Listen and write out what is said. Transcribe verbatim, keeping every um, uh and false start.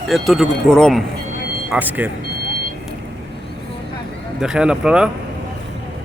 এতটুকু গরম আজকে, দেখেন আপনারা।